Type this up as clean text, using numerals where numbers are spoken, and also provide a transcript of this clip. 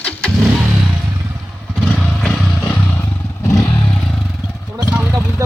তোমরা সাউন্ডটা বুঝতে।